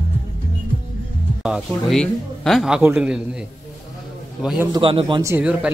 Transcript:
हाँ तो भाई हैं हाँ कोल्ड ड्रिंक ले लेंगे। तो भाई हम दुकान में पहुंचे अभी और पहले।